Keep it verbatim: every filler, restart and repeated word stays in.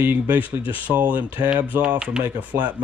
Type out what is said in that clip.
You can basically just saw them tabs off and make a flat.